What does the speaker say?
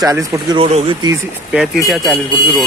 40 foot की road होगी, 30, 35 या 40 फुट की रोड।